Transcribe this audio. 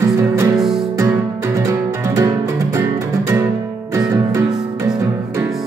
Вниз, вверх, вниз. Вниз, вверх, вниз, вниз, вверх, вниз.